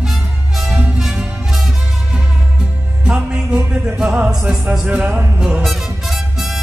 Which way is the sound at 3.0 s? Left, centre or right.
Centre.